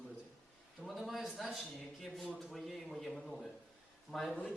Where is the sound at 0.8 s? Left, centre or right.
Centre.